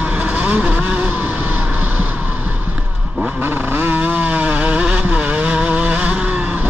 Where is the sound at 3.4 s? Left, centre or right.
Right.